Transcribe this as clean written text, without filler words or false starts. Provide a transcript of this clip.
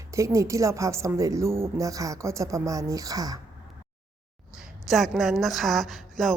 เทคนิคที่เราพับสำเร็จรูปนะคะ ก็จะประมาณนี้ค่ะ จากนั้นนะคะเรา